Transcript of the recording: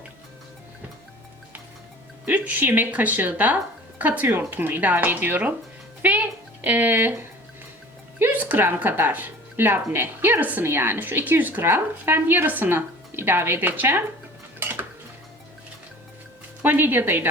3 yemek kaşığı da katı yoğurtumu ilave ediyorum. Ve 100 gram kadar labne, yarısını yani şu 200 gram, ben yarısını ilave edeceğim. Vanilya da ilave.